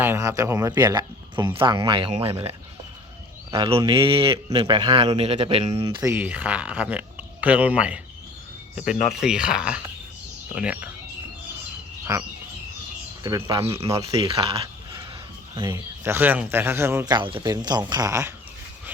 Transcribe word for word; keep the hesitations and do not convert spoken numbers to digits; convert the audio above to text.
นะครับ แต่ผมไม่เปลี่ยนละผมสั่งใหม่ของใหม่มาแล้ว อ่ารุ่นนี้หนึ่งแปดห้ารุ่นนี้ก็จะเป็นสี่ขาครับเนี่ย เครื่องรุ่นใหม่ จะเป็นน็อตสี่ขา ตัวเนี้ย ครับ จะเป็นปั๊มน็อตสี่ขา นี่แต่เครื่องแต่ถ้าเครื่องรุ่นเก่าจะเป็นสองขา